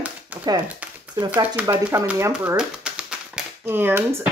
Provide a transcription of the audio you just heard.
Okay, it's going to affect you by becoming the Emperor. And